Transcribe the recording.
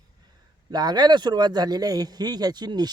लागायला सुरुवात झालेली आहे. ही ह्याची.